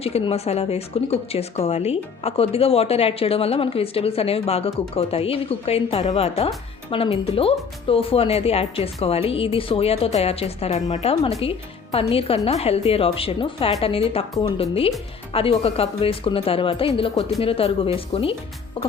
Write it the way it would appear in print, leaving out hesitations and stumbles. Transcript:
Chicken masala వేసుకుని cook చేసుకోవాలి. ఆ కొద్దిగా వాటర్ యాడ్ చేయడం వల్ల మనకి వెజిటేబుల్స్ అనేవి బాగా కుక్ అవుతాయి. ఇవి కుక్ అయిన తర్వాత మనం ఇందులో టోఫు అనేది యాడ్ చేసుకోవాలి. ఇది సోయాతో తయారు చేస్తారనమాట. మనకి పన్నీర్ కన్నా healthier option, fat అనేది తక్కువ ఉంటుంది. అది ఒక కప్ వేసుకున్న తర్వాత ఇందులో కొత్తిమీర తరుగు వేసుకుని ఒక